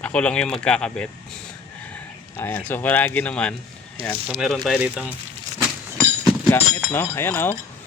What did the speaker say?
Ako lang yung magkakabit. Ayan, so palagi naman. Ayan, so meron tayo ditong gamit, no? Ayan, oh.